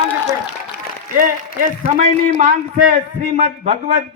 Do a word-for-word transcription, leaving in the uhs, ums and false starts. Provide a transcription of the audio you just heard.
છે. એ એ સમયની માંગ છે. શ્રીમદ ભગવદ.